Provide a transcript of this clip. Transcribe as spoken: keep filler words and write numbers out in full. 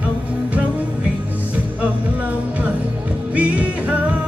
Come from ace of plum behind.